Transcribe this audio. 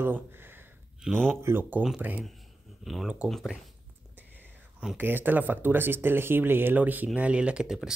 No lo compren, no lo compren. Aunque esta la factura sí esté legible y es la original y es la que te presenta.